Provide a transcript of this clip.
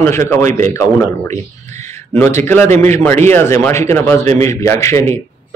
نشکوی، بے کاؤنه لوړي. نو چې کله د میږ مړی ازما شي کنه، بس به میږ بیا کښېني.